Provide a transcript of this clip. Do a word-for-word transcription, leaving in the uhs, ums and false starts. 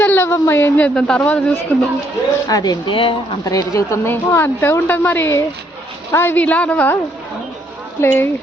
లేవమ్మా, ఏం చేద్దాం, తర్వాత చూసుకుందాం. అదేంటి అంత రేటు చెబుతుంది? ఓ, అంతే ఉంటుంది మరి. ఆ, ఇవి ఇలా అనవా లే.